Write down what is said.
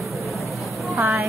Hi.